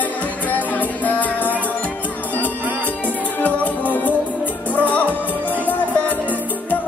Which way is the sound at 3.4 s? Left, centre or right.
Left.